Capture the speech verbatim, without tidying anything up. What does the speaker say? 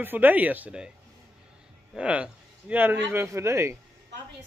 Eventful day yesterday. Yeah, you had an eventful day.